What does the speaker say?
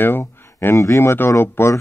Ενδύματα.